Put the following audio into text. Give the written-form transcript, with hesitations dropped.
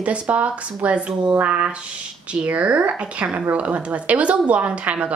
This box was last year. I can't remember what month it was. It was a long time ago.